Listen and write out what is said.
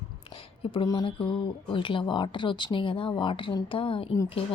ఇప్పుడు మనకు ఇట్లా వాటర్ వచ్చినాయి కదా, వాటర్ అంతా ఇంకే.